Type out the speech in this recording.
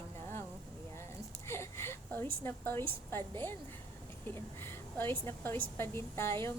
Now, ayan. Pawis na pawis pa din. Ayan. Pawis na pawis pa din tayo.